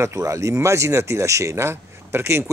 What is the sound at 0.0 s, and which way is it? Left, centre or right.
Speech, centre.